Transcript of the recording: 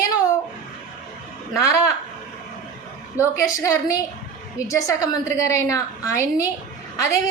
నేను నారా లోకేష్ గారిని, విద్యాశాఖ మంత్రి గారైన ఆయన్ని, అదే.